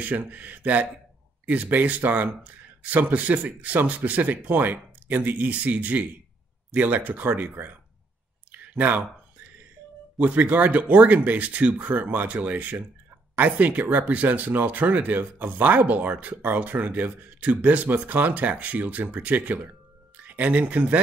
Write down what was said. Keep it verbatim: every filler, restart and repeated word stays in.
That is based on some specific, some specific point in the E C G, the electrocardiogram. Now, with regard to organ-based tube current modulation, I think it represents an alternative, a viable art- alternative to bismuth contact shields in particular. And in conventional